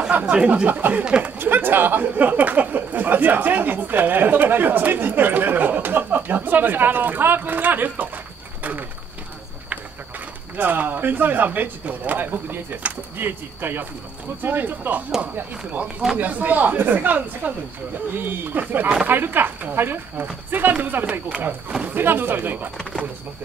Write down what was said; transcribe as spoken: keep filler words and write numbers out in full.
チェンジ。キャッチャー。いや、チェンジっつったよね。チェンジって言われてでも。宇佐美さん、あの川君がレフト。じゃあ、宇佐美さんベンチってこと？はい、僕ディーエイチです。ディーエイチ一回休むと。途中でちょっと。いや、いつもいつも休んで。セカンド、セカンドにしようよ。いい、いい。あ、入るか。入る？セカンド宇佐美さん行こうか。セカンド宇佐美さん行こう。